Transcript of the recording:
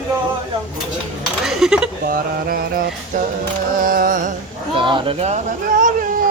빠라라라따 따라라라라라.